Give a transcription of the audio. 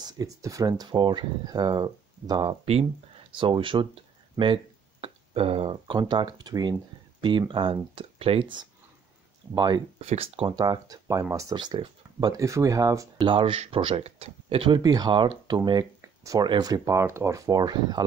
It's different for the beam, so we should make contact between beam and plates by fixed contact by master slave. But if we have large project, it will be hard to make for every part or for a